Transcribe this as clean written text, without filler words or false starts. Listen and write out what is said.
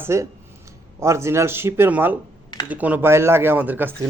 আছে অরিজিনাল শিপের মাল, যদি কোনো বাইর লাগে আমাদের কাছ থেকে।